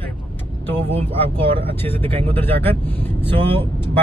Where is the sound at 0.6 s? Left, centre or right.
Centre.